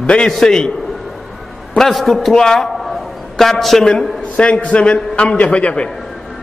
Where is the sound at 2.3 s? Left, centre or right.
Centre.